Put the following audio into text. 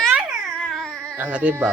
আরে বাবা।